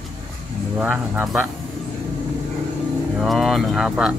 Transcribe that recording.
Di ba? Ang haba. Yun, ang haba.